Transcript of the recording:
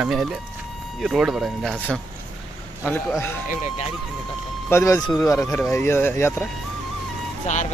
हामी अहिले यो रोडबाट हिँडिरहेको छौँ। हामीले एउटा गाडी किन्नुपर्छ। कति बजी सुरु गरेको थियो अरे भाइ यो यात्रा? 4।